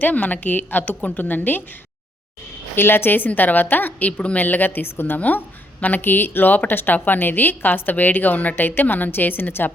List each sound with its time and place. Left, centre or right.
0.0 s a woman's voice: left
2.7 s a woman's voice: left